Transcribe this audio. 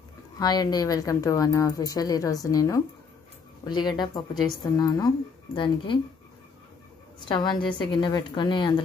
Hi అండి, welcome to Anu official. ఈరోజు నేను ఉల్లిగడ్డ పప్పు చేస్తున్నాను. దానికి స్టవ్ ఆన్ చేసి గిన్నె పెట్టుకొని అందులో